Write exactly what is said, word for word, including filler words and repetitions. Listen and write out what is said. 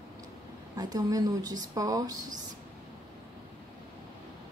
Aí tem um menu de esportes.